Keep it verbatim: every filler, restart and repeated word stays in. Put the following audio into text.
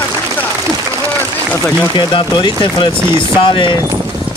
Fiindcă datorită frăției sale.